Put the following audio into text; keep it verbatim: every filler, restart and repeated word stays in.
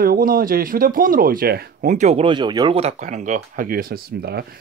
요거는 이제 휴대폰으로 이제 원격으로 이제 열고 닫고 하는 거 하기 위해서 했습니다.